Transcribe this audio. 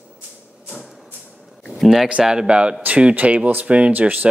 Next, add about 2 tablespoons or so